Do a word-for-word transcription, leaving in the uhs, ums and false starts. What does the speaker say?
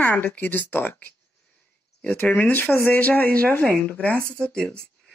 Nada aqui de estoque. Eu termino de fazer e já, e já vendo, graças a Deus.